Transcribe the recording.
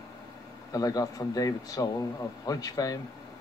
That I got from David Soul of Hunch fame.